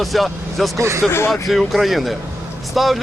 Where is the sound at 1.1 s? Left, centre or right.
Left.